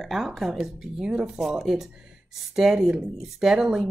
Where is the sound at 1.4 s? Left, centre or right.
Centre.